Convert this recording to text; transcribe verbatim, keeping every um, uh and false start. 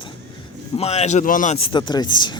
Майже дванадцята тридцять.